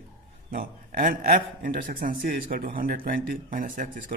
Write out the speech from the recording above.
Now NF intersection C is equal to 120 minus x is equal